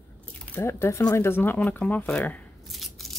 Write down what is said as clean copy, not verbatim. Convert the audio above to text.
That definitely does not want to come off of there.